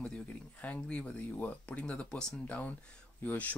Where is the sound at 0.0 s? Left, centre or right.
Centre.